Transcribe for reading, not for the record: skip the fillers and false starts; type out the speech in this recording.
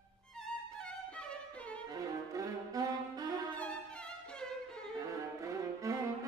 (no speech)